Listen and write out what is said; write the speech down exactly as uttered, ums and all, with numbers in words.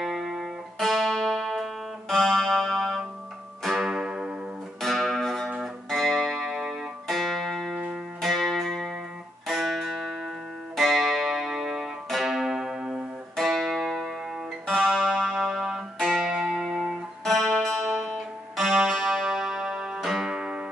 (no speech)